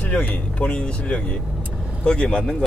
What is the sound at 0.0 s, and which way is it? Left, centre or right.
Speech, left.